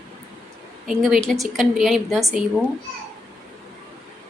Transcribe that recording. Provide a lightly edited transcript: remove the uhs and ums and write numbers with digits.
எங்கள் வீட்டில் சிக்கன் பிரியாணி இப்படி தான் செய்வோம்.